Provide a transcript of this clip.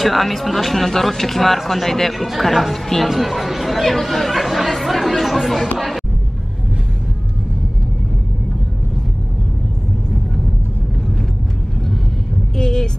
A mi smo došli na doručak i Marko onda ide u karantinu. I